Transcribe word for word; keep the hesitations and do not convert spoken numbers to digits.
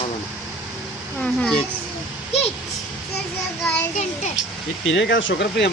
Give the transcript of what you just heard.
ఆహా. కేక్స్. ఇది తినే కదా, షుగర్ ఫ్రీ.